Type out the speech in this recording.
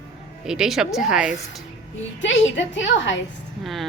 এটাই সবচেয়ে হাইয়েস্ট। এইটাই এটার থেকেও হাইয়েস্ট। হ্যাঁ।